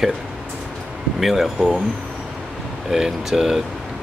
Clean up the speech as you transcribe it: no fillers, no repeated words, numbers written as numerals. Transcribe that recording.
Cat meal at home, and.